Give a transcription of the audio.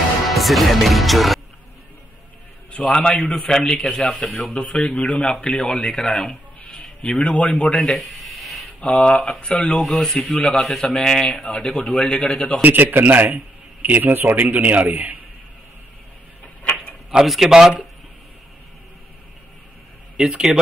जिद है मेरी जुर्रत। So hi my YouTube family, कैसे हैं आप सभी लोग। दोस्तों एक वीडियो में आपके लिए और लेकर आया हूँ। ये वीडियो बहुत इंपॉर्टेंट है। अक्सर लोग सीपीयू लगाते समय देखो डुअल लेकर के तो ये चेक करना है कि इसमें शॉर्टिंग तो नहीं आ रही है। अब इसके बाद इस केबल।